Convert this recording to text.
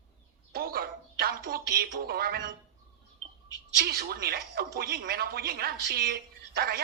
ปู่ก็จำปู่ตี ปู่ก็ว่ามัน 40 นี่แหละ ผู้หญิงแม่นบ่ ผู้หญิงนั่นสี่ จักรย